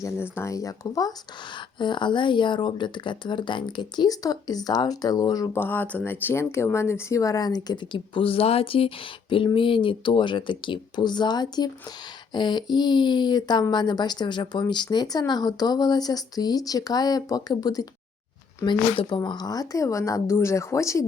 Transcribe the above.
Я не знаю, як у вас, але я роблю таке тверденьке тісто і завжди ложу багато начинки. У мене всі вареники такі пузаті, пельмені теж такі пузаті. І там в мене, бачите, вже помічниця наготовилася, стоїть, чекає, поки буде мені допомагати. Вона дуже хоче.